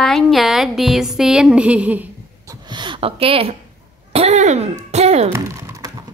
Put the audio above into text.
Hanya di sini. Oke.